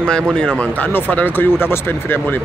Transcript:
My money, you know, man. 'Cause enough of the little youth I go spend for their money.